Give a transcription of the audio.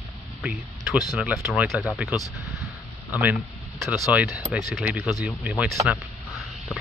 Be twisting it left and right like that, because I mean to the side basically, because you might snap the